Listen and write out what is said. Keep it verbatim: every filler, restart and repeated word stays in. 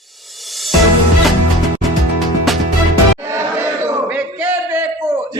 ಬೇಕೇ ಬೇಕು.